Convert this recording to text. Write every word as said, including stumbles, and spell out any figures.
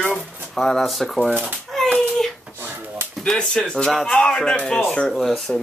Hi, that's Sequoia. Hi. This is That's oh, Trey, nipples. Shirtless and.